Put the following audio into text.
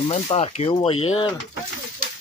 Tormenta que hubo ayer.